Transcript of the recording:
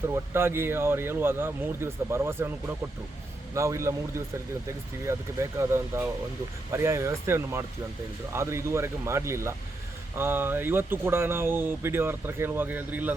ಒಟ್ಟಾಗಿ ಅವರು ಹೇಳುವಾಗ 3 ದಿವಸದ ಭರವಸೆಯನ್ನು ಕೂಡ ಕೊಟ್ಟರು. ನಾವು ಇಲ್ಲ, 3 ದಿವಸದಲ್ಲಿ ತೆಗೆಸ್ತೀವಿ, ಅದಕ್ಕೆ ಬೇಕಾದಂಥ ಒಂದು ಪರ್ಯಾಯ ವ್ಯವಸ್ಥೆಯನ್ನು ಮಾಡ್ತೀವಿ ಅಂತ ಹೇಳಿದರು. ಆದರೆ ಇದುವರೆಗೆ ಮಾಡಲಿಲ್ಲ. ಇವತ್ತು ಕೂಡ ನಾವು PDO ಹತ್ರ ಕೇಳುವಾಗ ಹೇಳಿದ್ರು, ಇಲ್ಲ.